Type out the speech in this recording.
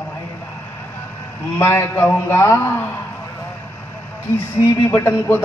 मैं कहूंगा किसी भी बटन को।